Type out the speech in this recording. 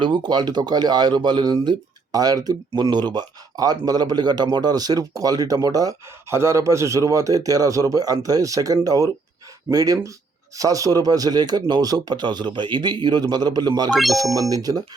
Quality తొక్కాలి 1000 రూపాయల నుండి 1300 రూపాయలు. आज मदनपल्ली का टमाटर सिर्फ क्वालिटी टमाटर 1000 रुपये से शुरुआत है, 1300 रुपये अंत है। सेकंड और मीडियम 700 రూపాయలు से लेकर 950 రూపాయలు. ఇది ఈరోజు మదనపల్లి మార్కెట్కు సంబంధించిన.